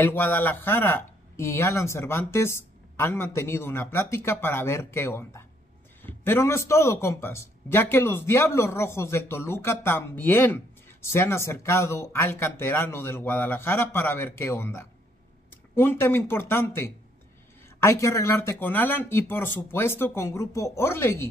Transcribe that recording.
El Guadalajara y Alan Cervantes han mantenido una plática para ver qué onda. Pero no es todo, compas, ya que los Diablos Rojos del Toluca también se han acercado al canterano del Guadalajara para ver qué onda. Un tema importante, hay que arreglarte con Alan y por supuesto con Grupo Orlegi.